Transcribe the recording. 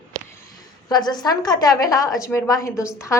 રાજસ્થાન ખાતે આવેલા અજમેરમાં હિન્દુસ્તાન.